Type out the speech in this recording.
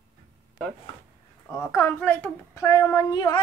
Oh, I can't play on my new